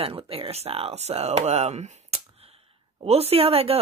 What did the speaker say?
With the hairstyle. So we'll see how that goes.